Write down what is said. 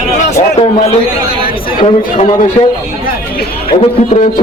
Auto মালিক শ্রমিক সমাবেশে উপস্থিত রয়েছে।